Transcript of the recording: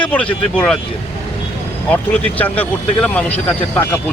পড়েছে ত্রিপুরা রাজ্যে। অর্থনৈতিক চাঙ্গা করতে গেলে মানুষের কাছে টাকা।